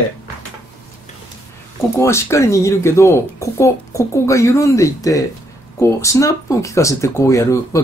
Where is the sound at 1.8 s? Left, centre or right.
Centre.